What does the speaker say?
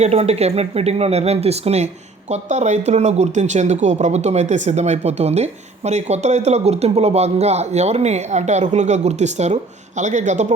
ఎటువంటి కేబినెట్ మీటింగ్లో నిర్ణయం తీసుకుని కొత్త రైతులను గుర్తించేందుకు ప్రభుత్వం అయితే సిద్ధమైపోతుంది. మరి కొత్త రైతుల గుర్తింపులో భాగంగా ఎవరిని అంటే అర్హులుగా గుర్తిస్తారు, అలాగే గత